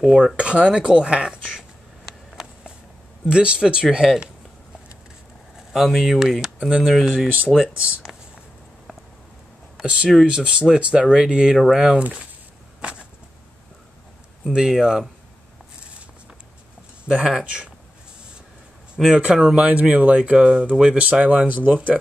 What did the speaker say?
Or conical hatch. This fits your head on the UE, and then there's these slits. A series of slits that radiate around the hatch. You know, it kind of reminds me of like the way the Cylons looked at